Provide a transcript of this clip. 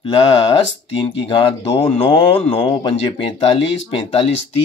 Plus 3 की घात 2 9, 9 पंजे 45, 45।